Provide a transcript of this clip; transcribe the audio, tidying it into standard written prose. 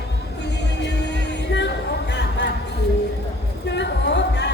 ที่ณโอกาสบัดนี้ณโอกา